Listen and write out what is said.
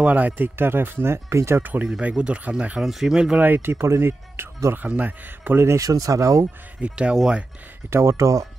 আয়, তে ইটারে আপনে পিঞ্চ আউট করি লিবা, এগু দরকার নাই, কারণ female variety pollinate দরকার নাই, পলিনেশন ছাড়াও এটা অয়, এটা অটো।